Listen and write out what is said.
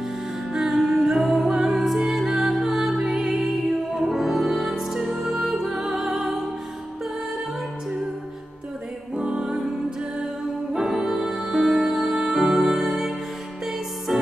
And no one's in a hurry or wants to roam, but I do, though they wonder why. They say.